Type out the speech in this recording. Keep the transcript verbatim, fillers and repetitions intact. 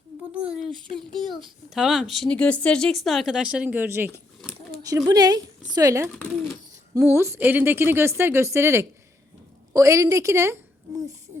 Bunu yeşil diyorsun. Tamam, şimdi göstereceksin, arkadaşların görecek. Tamam. Şimdi bu ne? Söyle. Muz. Muz. Elindekini göster göstererek. O elindeki ne? Mısır.